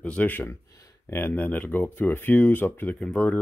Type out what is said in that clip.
position. And then it'll go up through a fuse, up to the converter.